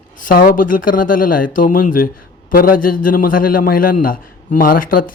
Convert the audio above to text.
सहावा बदल करण्यात आलेला आहे तो म्हणजे परराज्यात जन्म झालेल्या महिलांना महाराष्ट्रात.